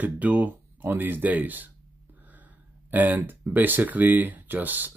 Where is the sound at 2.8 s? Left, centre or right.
Right.